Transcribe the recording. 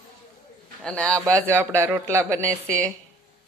અને આ બાજુ આપણા રોટલા બને છે.